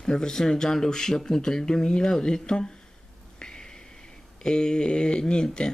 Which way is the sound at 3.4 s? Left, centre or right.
Centre.